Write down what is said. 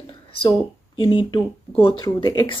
So you need to go through the